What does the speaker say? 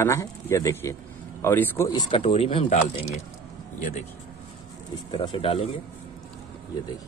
है, ये देखिए, और इसको इस कटोरी में हम डाल देंगे। ये देखिए, इस तरह से डालेंगे, ये देखिए।